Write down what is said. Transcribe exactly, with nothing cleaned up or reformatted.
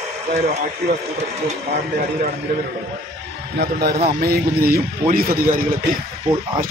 എന്തായാലും Activa scooter ഇപ്പോൾ കാറിന്റെ അടിയിലാണ് നിലവിലുള്ളത്. ഇതിനകത്തുണ്ടായിരുന്ന അമ്മയെയും കുഞ്ഞിനെയും പോലീസ് അധികാരികളെത്തി ഇപ്പോൾ.